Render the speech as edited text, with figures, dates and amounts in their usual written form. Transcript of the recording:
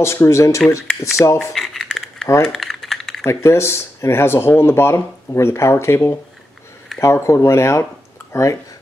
Screws into it itself, all right, like this, and it has a hole in the bottom where the power cord run out, all right.